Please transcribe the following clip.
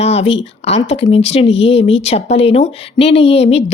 నావి. అంతకు మించి నేను ఏమీ చెప్పలేను, నేను ఏమీ.